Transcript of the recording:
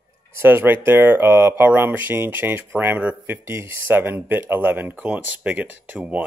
It says right there, power on machine, change parameter 57 bit 11, coolant spigot to 1.